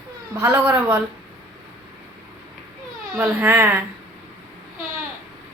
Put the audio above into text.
ভালো করে বল, বল হ্যাঁ।